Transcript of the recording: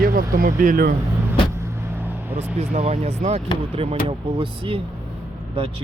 Є в автомобілю розпізнавання знаків, утримання в полосі, датчик.